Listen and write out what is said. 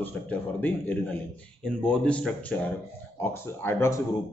Structure for the erinulin. In both the structure, hydroxy group